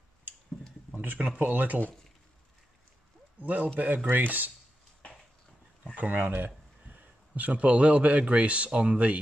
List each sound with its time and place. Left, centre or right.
0.9 s speech: right
3.3 s speech: right
5.9 s speech: right